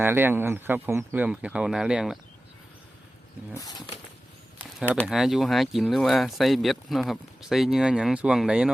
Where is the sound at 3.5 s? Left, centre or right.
Centre.